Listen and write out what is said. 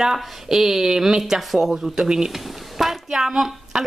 E mette a fuoco tutto, quindi partiamo.